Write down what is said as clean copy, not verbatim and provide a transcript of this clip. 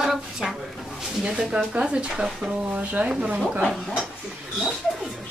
Горобця. Є така казочка про жайворонка.